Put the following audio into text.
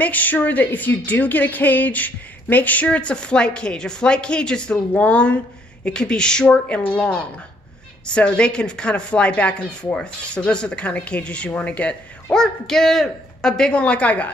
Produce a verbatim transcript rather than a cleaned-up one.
Make sure that if you do get a cage, make sure it's a flight cage. A flight cage is the long, it could be short and long. So they can kind of fly back and forth. So those are the kind of cages you want to get. Or get a big one like I got.